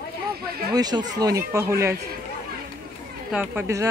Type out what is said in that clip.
Вышел слоник погулять. Так, побежали.